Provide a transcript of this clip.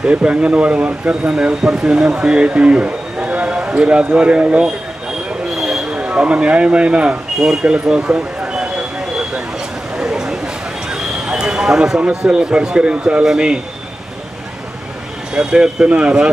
AP Anganwadi workers and helpers union CITU వీరి ఆధ్వర్యంలో తమ న్యాయమైన కోరికల కోసం తమ సమస్యలను పరిష్కరించాలని పెద్ద ఎత్తున.